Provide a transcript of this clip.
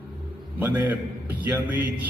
Мене п'янить.